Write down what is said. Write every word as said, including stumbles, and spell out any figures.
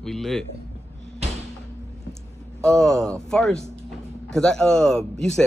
We lit. Uh, first, cause I uh, you said.